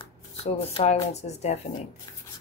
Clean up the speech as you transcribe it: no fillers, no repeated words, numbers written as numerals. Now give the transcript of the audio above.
So the silence is deafening.